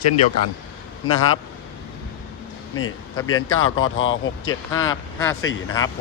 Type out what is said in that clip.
ช่นเดียวกันนะครับ นี่ทะเบียน 9กท67554 นะครับ